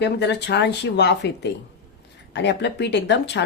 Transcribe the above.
त्याला छानशी वाफ येते आणि आपलं पीठ एकदम छान.